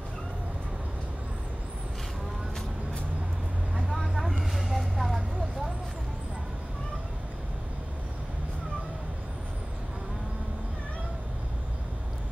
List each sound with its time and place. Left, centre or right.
3.9 s vehicle: centre